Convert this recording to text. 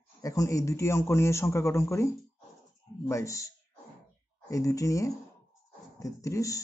এখন এই দুটি অঙ্ক নিয়ে সংখ্যা গঠন করি 22, এই দুটি নিয়ে 33।